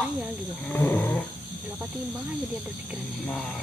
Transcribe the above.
Iya gitu. Berapa timbang aja dia berpikirannya.